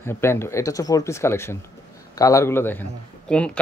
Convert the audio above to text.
হ্যাঁ, প্যান্ট। এটা হচ্ছে 4 পিস কালেকশন। কালারগুলো দেখেন, কোন।